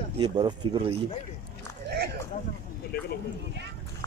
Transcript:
ये बर्फ़ पिघल रही है।